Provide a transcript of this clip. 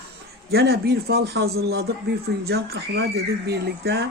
Gene bir fal hazırladık, bir fincan kahve dedik birlikte.